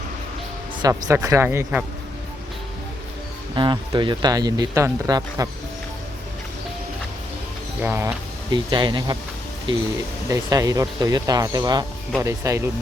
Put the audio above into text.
Subscribe ครับ โตโยต้ายินดีต้อนรับครับ ก็ดีใจนะครับ ที่ได้ใส่รถโตโยต้าแต่ว่าบ่ได้ใส่รุ่น